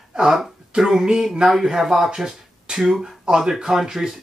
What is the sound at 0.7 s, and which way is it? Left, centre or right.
Speech, centre.